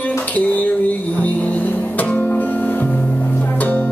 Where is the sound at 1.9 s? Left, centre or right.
Left.